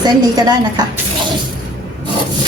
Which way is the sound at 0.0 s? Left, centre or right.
Centre.